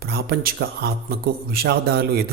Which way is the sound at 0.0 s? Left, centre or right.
Right.